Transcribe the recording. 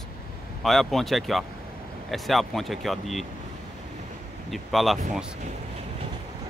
Olha a ponte aqui, ó. Essa é a ponte aqui, ó, de Paulo Afonso.